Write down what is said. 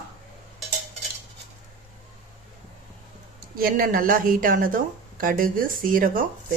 எண்ணெய் நல்லா ஹீட் ஆனதும் கடுகு, சீரகம்,